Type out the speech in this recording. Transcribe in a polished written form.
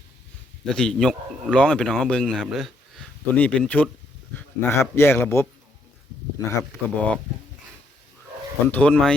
เดี๋ยวที่ยกล้องให้พี่น้องเบิ่งนะครับเด้อ ตัวนี้เป็นชุด นะครับ แยกระบบ นะครับกระบอก control ไหม